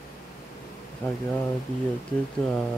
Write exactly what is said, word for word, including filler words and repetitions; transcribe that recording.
I gotta be a good guy.